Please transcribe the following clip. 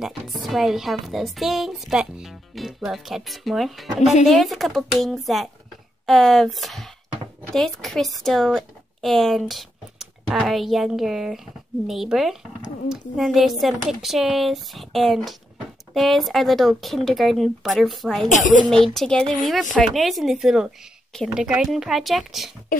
That's why we have those things, but we love cats more. And then there's a couple things that of, there's Crystal and our younger neighbor. And then there's some pictures, and there's our little kindergarten butterfly that we made together. We were partners in this little kindergarten project.